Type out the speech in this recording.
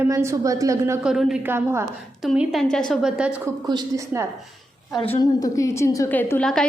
सोबत लग्न करून रिकाम व्हा. तुम्ही त्यांच्यासोबतच खूप खुश दिसणार. अर्जुन म्हणतो की चिंचुके, तुला काही.